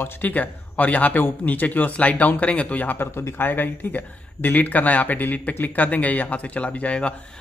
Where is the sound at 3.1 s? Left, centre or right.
Left.